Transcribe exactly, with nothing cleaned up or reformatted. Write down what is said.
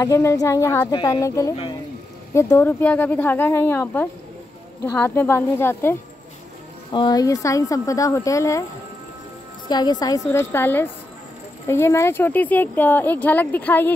आगे मिल जाएंगे हाथ में पहनने के लिए। ये दो रुपया का भी धागा है यहाँ पर जो हाथ में बांधे जाते हैं। और ये साई संपदा होटल है, उसके आगे साई सूरज पैलेस। तो ये मैंने छोटी सी एक एक झलक दिखाई है।